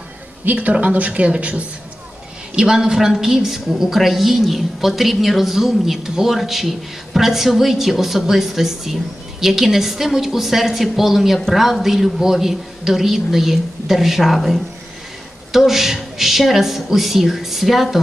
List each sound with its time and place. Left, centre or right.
0.5 s a woman's voice: right; by 17.8 s centre